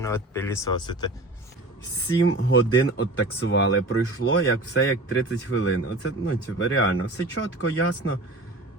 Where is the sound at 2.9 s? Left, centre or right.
Left.